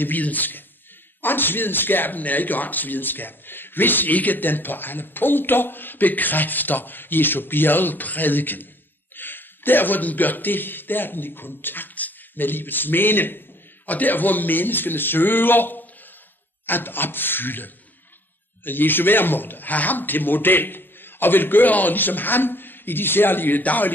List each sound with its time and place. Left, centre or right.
0.0 s a man's voice: left